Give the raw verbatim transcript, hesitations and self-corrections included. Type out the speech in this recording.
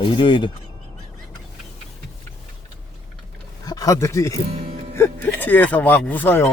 일요일에 아들이 뒤에서 막 웃어요.